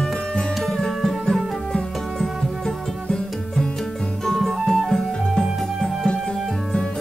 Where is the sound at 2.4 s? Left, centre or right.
Centre.